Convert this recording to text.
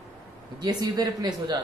ये सीधे रिप्लेस हो जाता।